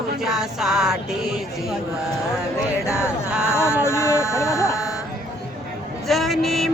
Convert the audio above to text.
तुझ्यासाठी जीव वेडा झाला. जनी.